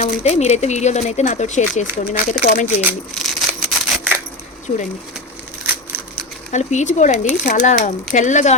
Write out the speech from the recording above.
ఉంటే మీరైతే వీడియోలోనైతే నాతో షేర్ చేసుకోండి, నాకైతే కామెంట్ చేయండి. చూడండి, అసలు పీచు కూడా అండి చాలా తెల్లగా.